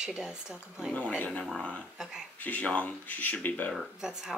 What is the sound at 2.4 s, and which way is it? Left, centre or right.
Speech, left.